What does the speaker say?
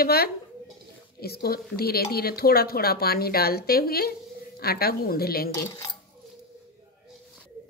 बाद इसको धीरे धीरे थोड़ा थोड़ा पानी डालते हुए आटा गूंध लेंगे।